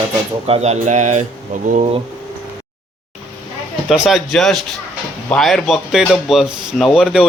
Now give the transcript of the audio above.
आता झोका चाललाय बघू. तसा जस्ट बाहेर बघतोय तर बस नवरदेव.